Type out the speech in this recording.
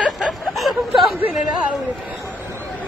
متعودين أنا.